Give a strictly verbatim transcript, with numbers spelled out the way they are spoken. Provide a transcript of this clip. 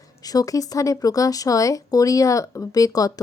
সখীস্থানে প্রকাশ হয় করিয়াবে কত।